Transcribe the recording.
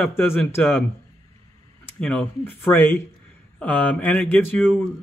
Stuff doesn't, you know, fray, and it gives you